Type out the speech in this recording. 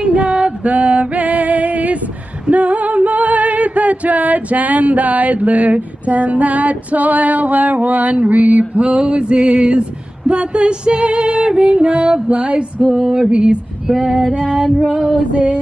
Of the race. No more the drudge and idler tend that toil where one reposes, but the sharing of life's glories, bread and roses.